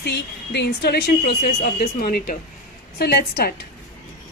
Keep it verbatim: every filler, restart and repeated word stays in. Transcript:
See the installation process of this monitor. So let's start.